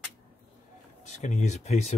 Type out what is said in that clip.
Just going to use a piece